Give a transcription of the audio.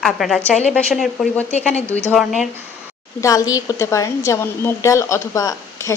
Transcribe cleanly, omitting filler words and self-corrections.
আপনারা চাইলে বেসনের পরিবর্তে এখানে দুই ধরনের ডাল দিয়ে করতে পারেন, যেমন মুগ ডাল অথবা।